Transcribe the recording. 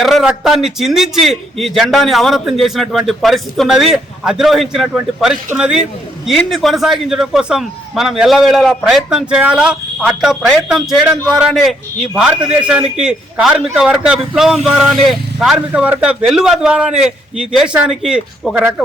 ఎర్ర రక్తాన్ని చిందించి ఈ జెండాని అవనతం చేసినటువంటి పరిస్థితి ఉన్నది, అధిరోహించినటువంటి పరిస్థితి ఉన్నది. దీన్ని కొనసాగించడం కోసం మనం ఎల్లవేళలా ప్రయత్నం చేయాలా. అట్లా ప్రయత్నం చేయడం ద్వారానే ఈ భారతదేశానికి కార్మిక వర్గ విప్లవం ద్వారానే, కార్మిక వర్గ వెలువ ద్వారానే ఈ దేశానికి ఒక